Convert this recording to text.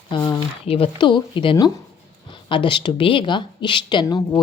ಇವತ್ತು ಇದನ್ನು ಆದಷ್ಟು ಬೇಗ ಇಷ್ಟನ್ನು.